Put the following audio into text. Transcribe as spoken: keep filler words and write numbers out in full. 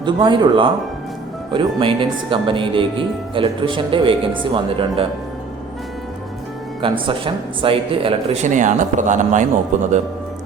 ദുബായിലുള്ള ഒരു മെയിൻ്റനൻസ് കമ്പനിയിലേക്ക് ഇലക്ട്രീഷ്യൻ്റെ വേക്കൻസി വന്നിട്ടുണ്ട്. കൺസ്ട്രക്ഷൻ സൈറ്റ് ഇലക്ട്രീഷ്യനെയാണ് പ്രധാനമായും നോക്കുന്നത്.